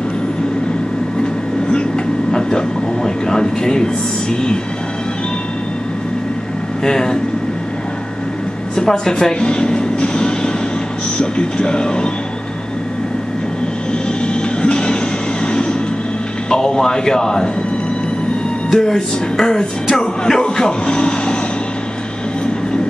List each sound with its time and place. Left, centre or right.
2.3 s a sound: centre
6.8 s speech: centre
8.7 s speech: centre
9.5 s vehicle: left
11.1 s speech: left
14.2 s music: left
16.4 s speech: centre
18.7 s speech: centre